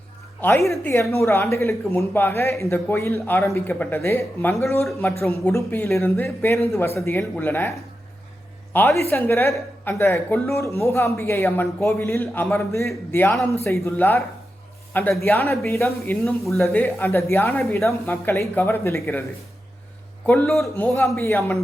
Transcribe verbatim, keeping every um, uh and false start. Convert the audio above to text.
ஆயிரத்தி இருநூறு ஆண்டுகளுக்கு முன்பாக இந்த கோயில் ஆரம்பிக்கப்பட்டது. மங்களூர் மற்றும் உடுப்பியிலிருந்து பேருந்து வசதிகள் உள்ளன. ஆதிசங்கரர் அந்த கொல்லூர் மூகாம்பிகை அம்மன் கோவிலில் அமர்ந்து தியானம் செய்துள்ளார். அந்த தியான பீடம் இன்னும் உள்ளது. அந்த தியான பீடம் மக்களை கவர்ந்திழுக்கிறது. கொல்லூர் மூகாம்பிகை அம்மன்.